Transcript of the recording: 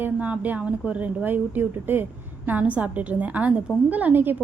இருந்தான். அப்படியே அவனுக்கு ஒரு 2 வாய் ஊட்டி விட்டுட்டு நானும் சாப்பிட்டுட்டு இருந்தேன். ஆனால் இந்த பொங்கல் அன்னைக்கு.